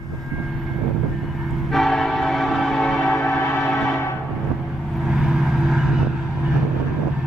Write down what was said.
(no speech)